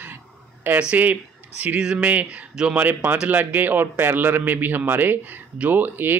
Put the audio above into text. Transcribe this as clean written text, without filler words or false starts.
ऐसे सीरीज़ में जो हमारे 5 लग गए और पैरेलल में भी हमारे जो